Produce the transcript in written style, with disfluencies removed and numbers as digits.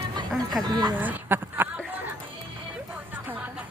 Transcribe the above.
Ang Karbi ya.